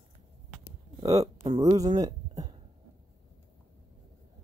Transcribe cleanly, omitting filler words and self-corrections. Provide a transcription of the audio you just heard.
Oh, I'm losing it.